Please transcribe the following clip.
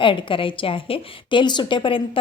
Add करायचे आहे. तेल सुटेपर्यंत.